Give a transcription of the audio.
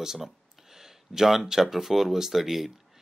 வசனம். John chapter 4 verse 38.